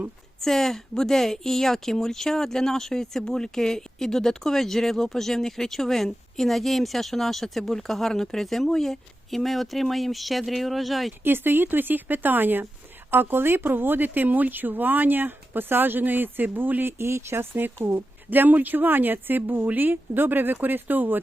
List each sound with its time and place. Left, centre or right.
0.4 s speech: centre
11.2 s speech: right
17.0 s speech: right